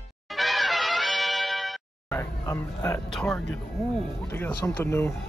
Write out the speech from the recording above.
Alright, I'm at Target. Ooh, they got something new.